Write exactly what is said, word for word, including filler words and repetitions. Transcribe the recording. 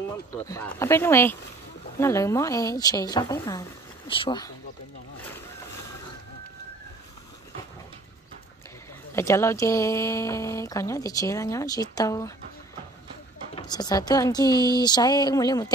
Ở bên ngoài nó lấy mó em chạy cho bé mà xua. Là cho lâu chơi còn nhớ thì chỉ là nhớ chỉ tàu. Sợ sợ tôi anh chị sai cũng một.